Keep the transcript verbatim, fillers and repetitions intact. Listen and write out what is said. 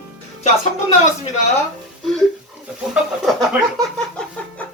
자, 삼 분 남았습니다. 자, 또 나왔다.